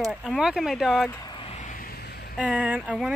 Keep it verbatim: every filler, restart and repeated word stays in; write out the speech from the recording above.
All right, I'm walking my dog, and I wanted